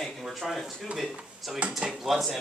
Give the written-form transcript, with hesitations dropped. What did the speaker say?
And we're trying to tube it so we can take blood samples.